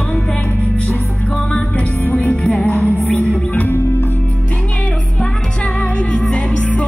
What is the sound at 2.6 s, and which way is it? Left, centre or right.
Music, left.